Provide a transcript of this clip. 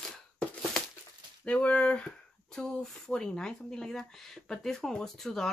They were $2.49, something like that. But this one was $2.